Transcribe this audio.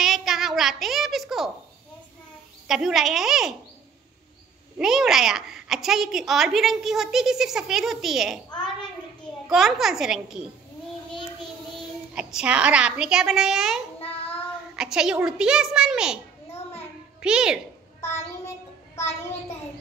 कहाँ उड़ाते हैं आप इसको? कभी उड़ाया है? नहीं उड़ाया। अच्छा, ये और भी रंग की होती है कि सिर्फ सफ़ेद होती है? और रंग की। कौन कौन से रंग की? नीली, पीली। अच्छा, और आपने क्या बनाया है? अच्छा, ये उड़ती है आसमान में? No ma'am. फिर? पानी में।